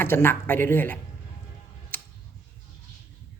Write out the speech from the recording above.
จะหนักไปเรื่อยๆแหละ